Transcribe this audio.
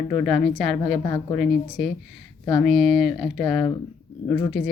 ডোটা আমি চার ভাগে ভাগ করে নিচ্ছি। তো আমি একটা রুটি।